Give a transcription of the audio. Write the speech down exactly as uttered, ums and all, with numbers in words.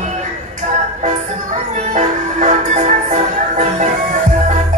Got some money, all this so yummy, yeah.